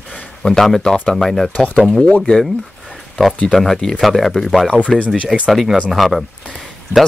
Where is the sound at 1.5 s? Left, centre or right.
Left.